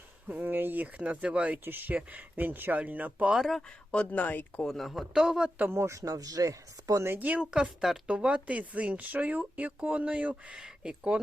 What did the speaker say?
Їх називають ще вінчальна пара. Одна ікона готова, то можна вже з понеділка стартувати з іншою іконою. Ікона.